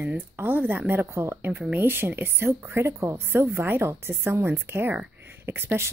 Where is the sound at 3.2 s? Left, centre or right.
Right.